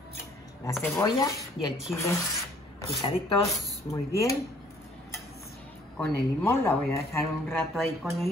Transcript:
La cebolla y el chile picaditos muy bien. Con el limón, la voy a dejar un rato ahí con el